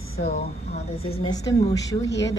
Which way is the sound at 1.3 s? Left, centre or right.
Centre.